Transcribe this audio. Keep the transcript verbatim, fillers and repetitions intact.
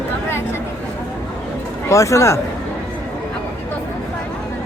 আমরা একসাথে। পড়াশোনা? আপু কি?